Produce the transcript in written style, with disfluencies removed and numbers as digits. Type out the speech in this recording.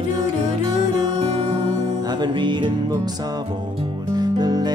I've been reading books of old, the